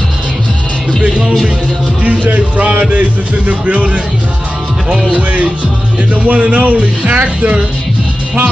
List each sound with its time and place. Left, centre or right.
2.0 s speech: right
5.1 s speech: right